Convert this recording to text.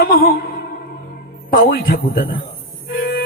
পাবোই ঠাকুর দাদা।